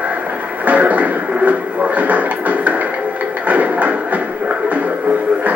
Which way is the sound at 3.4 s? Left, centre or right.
Right.